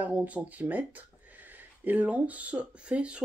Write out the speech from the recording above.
40 cm et l'anse fait